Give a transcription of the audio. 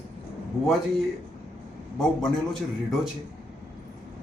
ભુવાજી બહુ બનેલો છે, રીઢો છે.